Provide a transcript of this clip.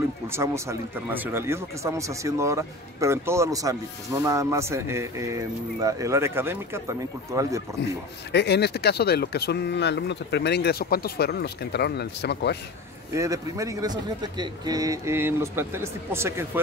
Lo impulsamos al internacional y es lo que estamos haciendo ahora, pero en todos los ámbitos, no nada más en el área académica, también cultural y deportivo. En este caso de lo que son alumnos de primer ingreso, ¿cuántos fueron los que entraron al sistema Cobach? De primer ingreso, fíjate que en los planteles tipo C que